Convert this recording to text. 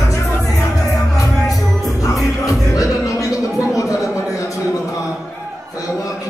Well, you don't know, we got the promoter them when they are you know, for your walk.